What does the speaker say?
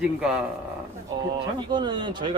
인가? 그쵸? 이거는 저희가.